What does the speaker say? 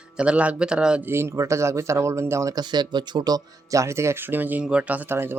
যাদের লাগবে তারা যে ইনকিউবেটরটা লাগবে তারা বলবেন যে আমাদের কাছে একবার ছোটো যে 80 থেকে 100 ডিমের যে ইনকিউবেটরটা আছে তারা নিতে।